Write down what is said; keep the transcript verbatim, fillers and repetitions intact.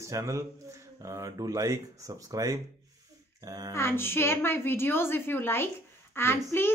Channel. Uh, do like, subscribe, and, and share my videos if you like, and yes. Please.